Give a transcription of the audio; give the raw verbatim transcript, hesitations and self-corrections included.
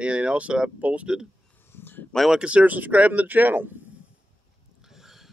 Anything else that I've posted. Might want to consider subscribing to the channel.